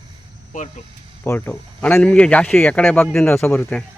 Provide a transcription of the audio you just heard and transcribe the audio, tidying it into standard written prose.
Port. Port. ಅಣ್ಣ, ನಿಮಗೆ ಜಾಸ್ತಿ ಯಾಕಡೆ ಭಾಗದಿಂದ ಹಸ ಬರುತ್ತೆ?